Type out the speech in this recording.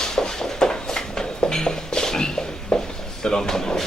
C'est l'entendu.